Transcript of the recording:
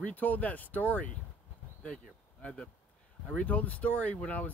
Retold that story. Thank you. I retold the story when I was